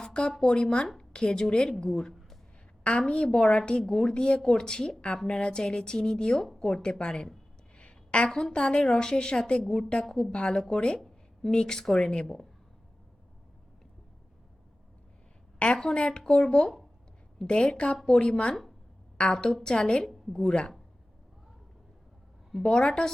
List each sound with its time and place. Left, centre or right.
0.0 s a sound: left
0.4 s a woman's voice: left
2.8 s a woman's voice: left
7.8 s a sound: left
8.5 s speech: left
12.2 s speech: centre
15.5 s speech: left
17.9 s speech: centre
18.2 s a woman's voice: left
22.6 s speech: centre